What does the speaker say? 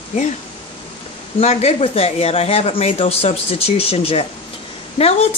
Yeah, I'm not good with that yet. I haven't made those substitutions yet. Now let's